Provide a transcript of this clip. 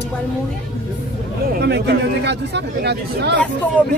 M pral mouri? Non men gen yo te ka di sa, yo te ka di sa. Èske w oblije?